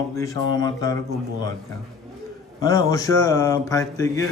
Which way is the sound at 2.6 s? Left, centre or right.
Centre.